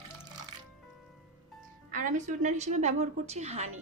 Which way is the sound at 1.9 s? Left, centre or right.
Right.